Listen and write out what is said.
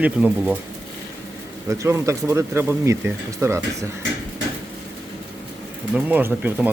Ліплено було. Електроном так зварити треба вміти, постаратися. Не можна півавтомат.